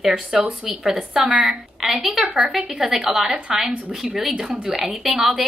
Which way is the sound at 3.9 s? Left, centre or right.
Centre.